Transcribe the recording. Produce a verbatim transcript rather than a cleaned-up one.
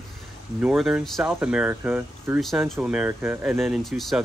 Northern South America through Central America, and then into Southern.